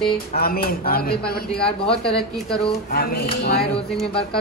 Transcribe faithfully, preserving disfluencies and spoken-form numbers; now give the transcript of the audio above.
आमीन। बहुत ही परवरदिगार बहुत तरक्की करो, आमीन। तुम्हारे रोजी में बरकत।